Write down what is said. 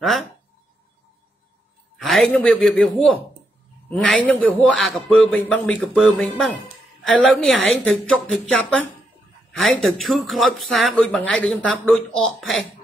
ណា ហើយខ្ញុំវាហួសថ្ងៃខ្ញុំវាហួសអាកពើវិញបឹងមីកពើវិញបឹង។ ឥឡូវនេះហែងត្រូវចុកត្រូវចាប់ហែងត្រូវឈឺខ្លោចផ្សាដូចមួយថ្ងៃដូចខ្ញុំថាដូចអកផេះ។